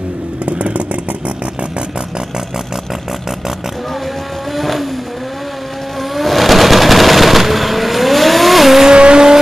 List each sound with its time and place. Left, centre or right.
0.5 s vehicle: right
2.3 s vehicle: centre
3.9 s vehicle: centre
5.9 s machine gun: centre
8.9 s vehicle: right